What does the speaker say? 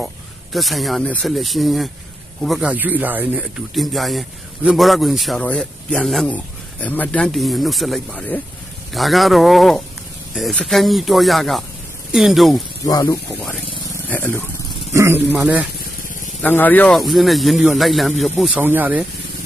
သက်ဆိုင်ရာနဲ့ဆက်လက်ရှင်းရင်ဟိုဘက်ကရွေ့လာရင်လည်းအတူတင်ပြရင်ဦးဇင်းဘောရကွင်ဆရာတော်ရဲ့ပြန်လန်းကိုမှတ်တမ်းတင်ရင်နှုတ်ဆက်လိုက်ပါတယ်ဒါကတော့စကန်ကြီးတော်ရကအင်ဒုံရွာလို့ခေါ်ပါတယ်အဲ့လိုဒီမှာလဲတန်ဃာရောဦးဇင်းနဲ့ရင်းပြီးတော့လိုက်လံပြီးတော့ပို့ဆောင်ကြတယ်။